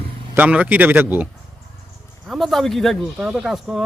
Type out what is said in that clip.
তা আপনারা কি দাবি থাকবো? আমার দাবি কি থাকবো, তারা তো কাজ।